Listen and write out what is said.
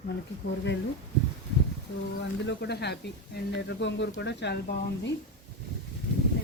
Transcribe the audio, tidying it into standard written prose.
మనకి కూరగాయలు. సో అందులో కూడా హ్యాపీ. అండ్ ఎర్ర గోంగూర కూడా చాలా బాగుంది.